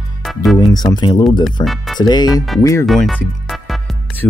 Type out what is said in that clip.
doing something a little different. Today, we are going to